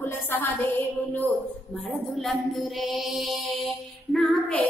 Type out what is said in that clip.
సహదేవులు మరదులందురే. నా.